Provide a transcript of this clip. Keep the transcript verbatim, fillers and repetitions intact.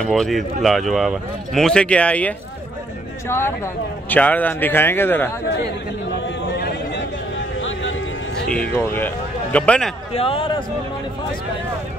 बहुत ही लाजवाब है। मुंह से क्या आई है? चार दांत। चार दांत दिखाएंगे ज़रा। ठीक हो गया। गब्बन है? तैयार है।